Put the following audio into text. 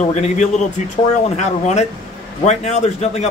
So we're going to give you a little tutorial on how to run it. Right now, there's nothing up.